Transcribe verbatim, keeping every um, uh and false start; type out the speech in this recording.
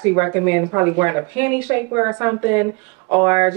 I recommend probably wearing a panty shaper or something, or